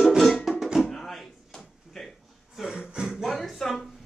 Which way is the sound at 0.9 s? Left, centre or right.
Centre.